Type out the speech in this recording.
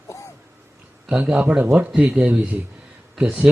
કારણ કે આપણે વટથી કહેવી છે કે.